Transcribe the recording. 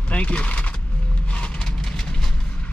Thank you.